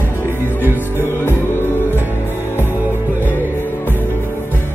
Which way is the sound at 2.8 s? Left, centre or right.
Right.